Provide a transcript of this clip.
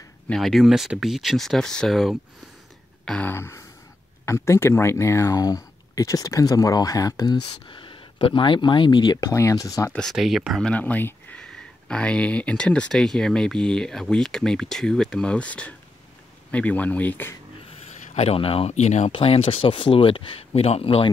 Now, I do miss the beach and stuff, so I'm thinking right now, it just depends on what all happens. But my immediate plans is not to stay here permanently. I intend to stay here maybe a week, maybe two at the most. Maybe 1 week. I don't know. You know, plans are so fluid. We don't really